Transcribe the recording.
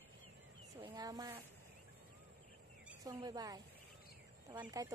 สวยงามมาก ช่วงบ่ายๆ ตะวันใกล้ตก